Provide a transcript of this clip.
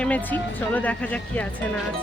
নেমেছি, চলো দেখা যাক কি আছে না আছে।